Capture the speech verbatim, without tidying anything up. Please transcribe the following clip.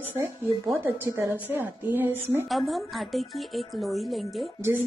है ये बहुत अच्छी तरह से आती है इसमें। अब हम आटे की एक लोई लेंगे। जिस।